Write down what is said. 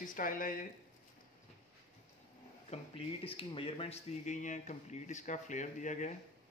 Style है ये। Complete इसकी मेजरमेंट्स दी गई हैं, कंप्लीट इसका फ्लेयर दिया गया है।